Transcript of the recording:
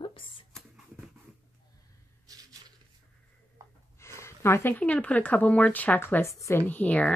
Oops. Now I think I'm going to put a couple more checklists in here.